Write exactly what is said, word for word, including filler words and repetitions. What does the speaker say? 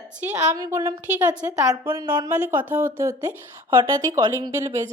আমি বললাম ঠিক আছে। তারপরে নর্মালি কথা হতে হতে হঠাৎই কলিং বেল বেজে।